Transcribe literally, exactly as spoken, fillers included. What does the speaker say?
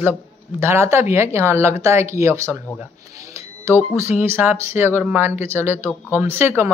मतलब धराता भी है कि हाँ लगता है कि ये ऑप्शन होगा। तो उस हिसाब से अगर मान के चले तो कम से कम।